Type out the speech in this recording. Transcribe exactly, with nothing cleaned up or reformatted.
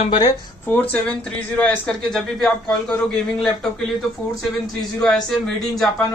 Number है four seven three zero S करके। जब भी आप कॉल करो गेमिंग लैपटॉप के लिए तो four seven three zero S है, मेड इन जापान।